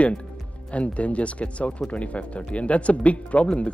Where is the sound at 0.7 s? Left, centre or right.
Left.